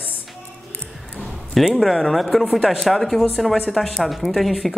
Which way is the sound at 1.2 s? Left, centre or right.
Centre.